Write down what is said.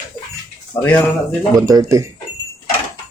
Pareha na sila. 130.